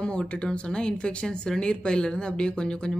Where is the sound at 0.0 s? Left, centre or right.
Left.